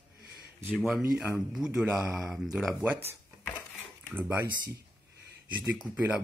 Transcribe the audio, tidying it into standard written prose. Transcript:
J'ai moi mis un bout de la boîte, le bas ici. J'ai découpé la